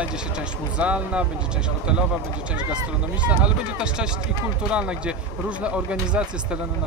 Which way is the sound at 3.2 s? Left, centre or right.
Centre.